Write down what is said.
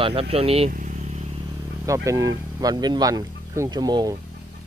ก่อนครับช่วงนี้ ก็เป็นวันเว้นวันครึ่งชั่วโมง